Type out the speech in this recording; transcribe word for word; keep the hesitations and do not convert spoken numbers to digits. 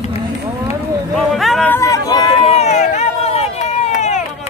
¡Vamos, Daniel! ¡Vamos, Daniel!